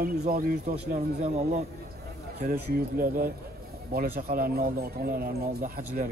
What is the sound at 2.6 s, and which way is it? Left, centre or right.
Speech, right.